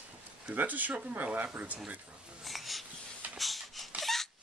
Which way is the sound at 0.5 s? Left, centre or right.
Right.